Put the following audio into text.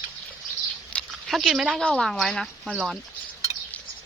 ถ้ากินไม่ได้ก็เอาวางไว้นะ มันร้อน